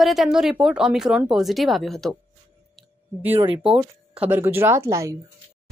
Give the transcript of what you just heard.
તેમનો report Omicron positive આવ્યો હતો. બ્યુરો રિપોર્ટ, ખબર ગુજરાત લાઈવ.